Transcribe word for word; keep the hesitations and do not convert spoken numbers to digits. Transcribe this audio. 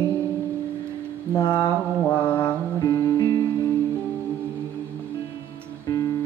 那瓦里。